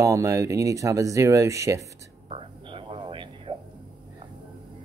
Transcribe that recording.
Mode, and you need to have a zero shift. Zulu India.